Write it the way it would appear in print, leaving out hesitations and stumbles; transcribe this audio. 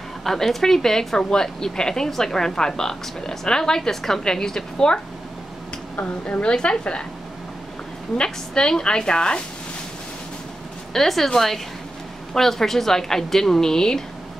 And it's pretty big for what you pay. I think it's like around $5 for this. And I like this company. I've used it before. And I'm really excited for that. Next thing I got, and this is like one of those purchases like I didn't need.